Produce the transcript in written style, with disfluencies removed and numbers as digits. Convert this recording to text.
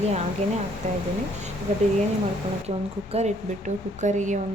ಹಾಗೇ ಹಾಕ್ತಾಯಿದ್ದೀನಿ. ಈಗ ಬಿರಿಯಾನಿ ಮಾಡ್ಕೊಳಕ್ಕೆ ಒಂದು ಕುಕ್ಕರ್ ಇಟ್ಬಿಟ್ಟು ಕುಕ್ಕರಿಗೆ ಒಂದು.